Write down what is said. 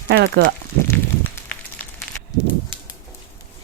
ഇളക്കുക.